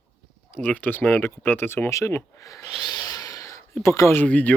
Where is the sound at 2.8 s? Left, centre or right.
Left.